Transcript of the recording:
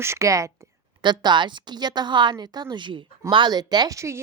Мушкети, татарські ятагани та ножі. Мали те, що.